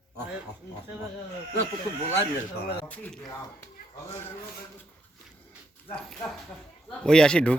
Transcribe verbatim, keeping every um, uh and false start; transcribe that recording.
ওই আসি ঢুক।